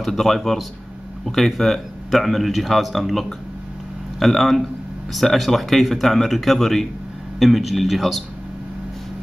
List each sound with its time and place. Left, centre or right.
0.0 s a man's voice: centre